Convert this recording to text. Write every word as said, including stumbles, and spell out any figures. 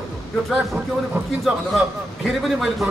यो ट्र्याक फुट्क्यो भने फुट्किन्छ भनेर फेरि पनि मैले।